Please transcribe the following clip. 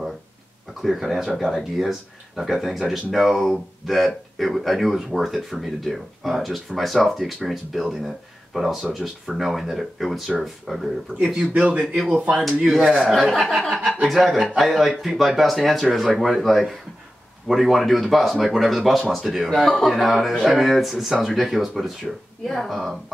a clear-cut answer. I've got ideas and I've got things. I just know that I knew it was worth it for me to do. Just for myself, the experience of building it, but also just for knowing that it would serve a greater purpose. If you build it, it will find a use. Yeah, exactly. My best answer is like, what do you want to do with the bus? I'm like, whatever the bus wants to do. Right. You know, and I mean, it sounds ridiculous, but it's true. Yeah.